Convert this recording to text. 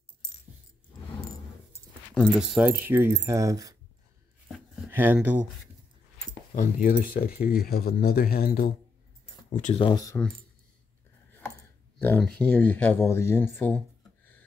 On the side here you have handle. On the other side here you have another handle, which is awesome. Down here you have all the info.